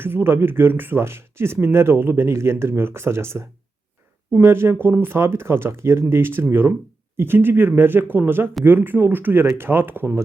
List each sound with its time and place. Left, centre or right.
0.0 s speech: right